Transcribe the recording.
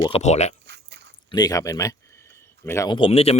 ก็พอแล้ว นี่ครับเห็นไหม เห็นไหมครับของผมเนี่ยจะ